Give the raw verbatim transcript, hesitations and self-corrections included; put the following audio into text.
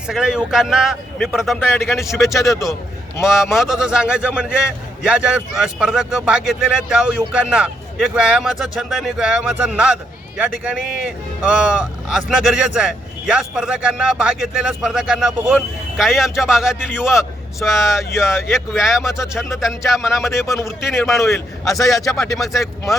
सगळ्या युवकांना मी प्रथमतः या ठिकाणी शुभेच्छा देतो. म महत्त्वाचं सांगायचं म्हणजे या ज्या स्पर्धक भाग घेतलेल्या आहेत त्या युवकांना एक व्यायामाचा छंद आणि एक व्यायामाचा नाद या ठिकाणी अ, असणं गरजेचं आहे. या स्पर्धकांना, भाग घेतलेल्या स्पर्धकांना बघून काही आमच्या भागातील युवक स्व य- एक व्यायामाचा छंद त्यांच्या मनामध्ये पण वृत्ती निर्माण होईल, असं याच्या पाठीमागचा एक महत्त्व.